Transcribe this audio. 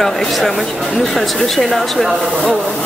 Extra, maar nu gaat ze dus helaas weg. Oh wel.